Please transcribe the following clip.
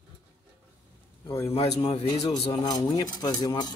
E mais uma vez eu usando a unha para fazer uma